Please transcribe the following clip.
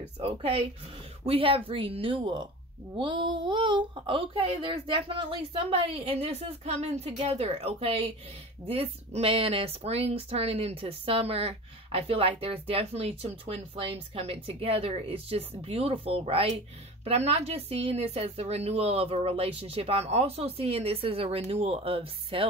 Okay, we have renewal. Woo woo. Okay, there's definitely somebody, and this is coming together. Okay, this man, as spring's turning into summer, I feel like there's definitely some twin flames coming together. It's just beautiful, right? But I'm not just seeing this as the renewal of a relationship. I'm also seeing this as a renewal of self.